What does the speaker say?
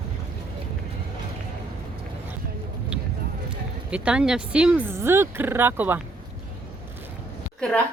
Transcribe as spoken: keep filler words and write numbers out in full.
Вітання всім з Кракова. Кракова.